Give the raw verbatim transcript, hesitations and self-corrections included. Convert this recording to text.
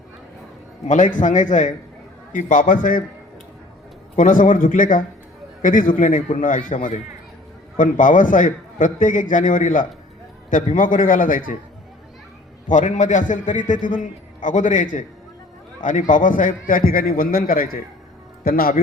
मला एक सांगायचं आहे की बाबासाहेब कोणासमोर झुकले का? कधी झुकले नाही पूर्ण आयुष्यामध्ये. पण बाबासाहेब प्रत्येक एक जानेवारीला त्या भीमा कोरेगावला जायचे. फॉरेनमध्ये असेल तरी ते तिथून अगोदर यायचे आणि बाबासाहेब त्या ठिकाणी वंदन करायचे, त्यांना अभि.